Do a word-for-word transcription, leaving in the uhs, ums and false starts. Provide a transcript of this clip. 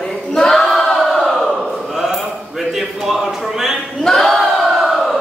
No! Uh, waiting for Ultraman? No!